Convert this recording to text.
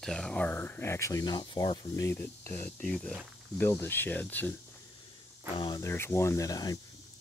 Are actually not far from me that build the sheds, and there's one that I